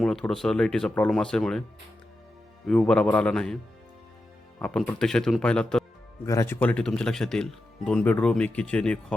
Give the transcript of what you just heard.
थोडंसं लाईटीचा प्रॉब्लेम असल्यामुळे व्ह्यू बराबर आला नाही. आपण प्रत्यक्षात येऊन पाहिला तर घराची क्वालिटी तुमच्या लक्षात येईल. दोन बेडरूम, एक किचन, एक हॉल.